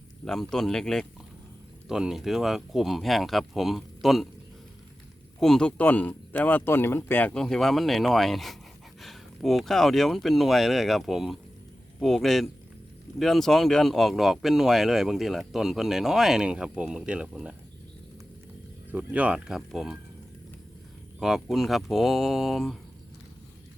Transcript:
ลำต้นเล็กๆ ต้นนี่ถือว่าคุ้มแฮงครับผมต้น คุ้มทุกต้น แต่ว่าต้นนี่มันแปลกตรงที่ว่ามันน้อยๆ ปลูกคราวเดียวมันเป็นหน่วยเลยครับผม ปลูกได้ เดือนสองเดือนออกดอกเป็นหน่วยเลยบางทีละต้นเพิ่นน้อยๆหนึ่งครับผมบางทีละพุ่นนะ สุดยอดครับผม ขอบคุณครับผม